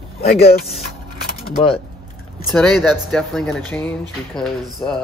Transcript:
I guess. But today that's definitely gonna change because